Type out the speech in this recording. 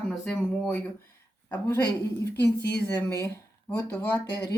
Зимою, або вже і в кінці зими готувати.